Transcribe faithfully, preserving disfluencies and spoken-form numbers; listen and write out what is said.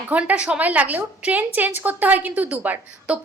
এক ঘন্টা সময় লাগলেও ট্রেন চেঞ্জ করতে হয় কিন্তু দুবার। তো।